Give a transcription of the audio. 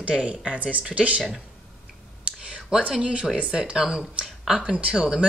Day, as is tradition. What's unusual is that up until the